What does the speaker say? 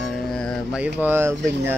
Máy bình.